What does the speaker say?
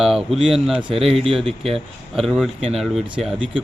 ಹುಲಿಯನ್ನು ಸೆರೆ ಹಿಡಿಯೋದಕ್ಕೆ ಅರವಳಿಕೆಯನ್ನು ಅಳವಡಿಸಿ ಅದಕ್ಕೆ.